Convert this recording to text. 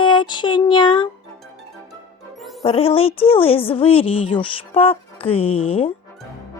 Речення. Прилетіли з вирію шпаки.